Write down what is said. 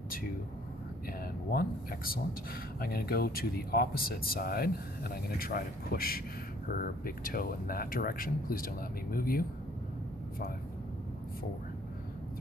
2, and 1. Excellent. I'm going to go to the opposite side and I'm going to try to push her big toe in that direction. Please don't let me move you. 5, 4,